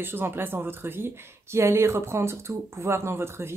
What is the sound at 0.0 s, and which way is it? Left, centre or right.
A woman's voice, right.